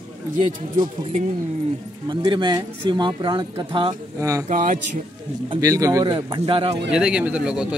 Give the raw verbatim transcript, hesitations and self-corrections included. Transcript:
ये जो फुटलिंग मंदिर में शिव महापुराण कथा का आज बिल्कुल और भंडारा हो रहा है। ये देखिए मित्र लोगों, तो।